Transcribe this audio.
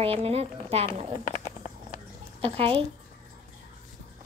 I'm in a bad mood. Okay?